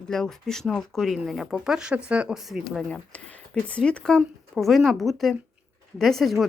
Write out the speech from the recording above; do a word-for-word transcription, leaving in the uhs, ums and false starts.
Для успішного вкорінення. По-перше, це освітлення. Підсвітка повинна бути десять годин.